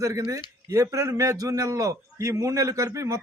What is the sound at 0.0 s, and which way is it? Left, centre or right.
A man's voice, right.